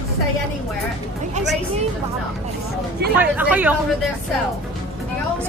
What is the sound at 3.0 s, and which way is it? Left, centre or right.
Speech, right.